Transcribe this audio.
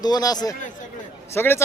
दोन असं सगळे.